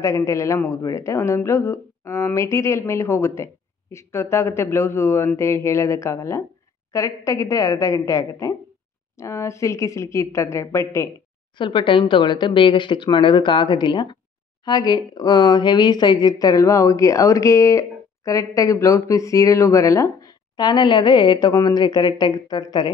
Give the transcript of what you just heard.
ಅರ್ಧ ಗಂಟೆಯಲ್ಲೆಲ್ಲ ಮುಗಿದ್ಬಿಡುತ್ತೆ. ಒಂದೊಂದು blouse material ಮೇಲೆ ಹೋಗುತ್ತೆ, ಇಷ್ಟೊತ್ತಾಗುತ್ತೆ ಬ್ಲೌಸು ಅಂತೇಳಿ ಹೇಳೋದಕ್ಕಾಗಲ್ಲ. ಕರೆಕ್ಟಾಗಿದ್ದರೆ ಅರ್ಧ ಗಂಟೆ ಆಗುತ್ತೆ. ಸಿಲ್ಕಿ ಸಿಲ್ಕಿ ಇತ್ತಂದರೆ ಬಟ್ಟೆ ಸ್ವಲ್ಪ ಟೈಮ್ ತೊಗೊಳುತ್ತೆ, ಬೇಗ ಸ್ಟಿಚ್ ಮಾಡೋದಕ್ಕಾಗೋದಿಲ್ಲ. ಹಾಗೆ ಹೆವಿ ಸೈಜ್ ಇರ್ತಾರಲ್ವ, ಅವ್ರಿಗೆ ಕರೆಕ್ಟಾಗಿ ಬ್ಲೌಸ್ ಪೀಸ್ ಸೀರೆಯಲ್ಲೂ ಬರೋಲ್ಲ. ತಾನಲ್ಲೇ ಆದರೆ ತೊಗೊಂಬಂದರೆ ಕರೆಕ್ಟಾಗಿ ತರ್ತಾರೆ.